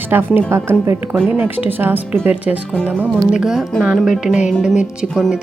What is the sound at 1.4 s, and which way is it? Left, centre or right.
Speech, right.